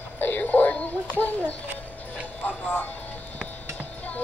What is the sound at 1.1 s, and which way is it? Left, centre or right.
A child's voice, left.